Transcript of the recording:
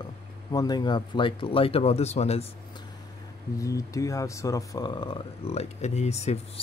One thing I've liked about this one is you do have sort of like adhesive.